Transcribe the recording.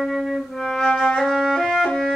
(no speech)